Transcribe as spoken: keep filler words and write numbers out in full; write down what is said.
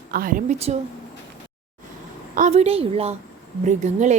ആരംഭിച്ചു. അവിടെയുള്ള മൃഗങ്ങളെ.